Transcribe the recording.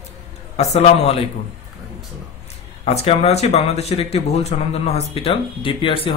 আসসালামু আলাইকুম। আজকে আমরা আছি বাংলাদেশের একটি বহুল স্বনামধন্য হসপিটাল ডিপিআরসি।